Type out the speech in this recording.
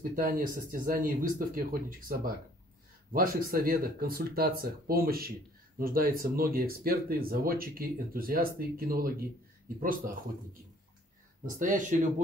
Испытания, состязаний и выставки охотничьих собак. В ваших советах, консультациях, помощи нуждаются многие эксперты, заводчики, энтузиасты, кинологи и просто охотники. Настоящая любовь.